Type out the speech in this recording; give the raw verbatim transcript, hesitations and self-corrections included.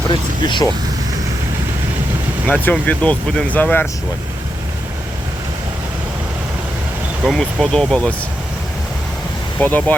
Принципі, що? На цьому відос будемо завершувати. Кому сподобалось, вподобайку.